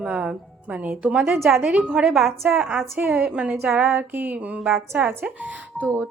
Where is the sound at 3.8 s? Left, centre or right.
Right.